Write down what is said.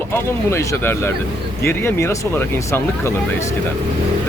Alın bunu işe derlerdi. Geriye miras olarak insanlık kalırdı eskiden.